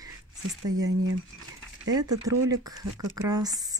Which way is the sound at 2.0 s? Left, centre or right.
Centre.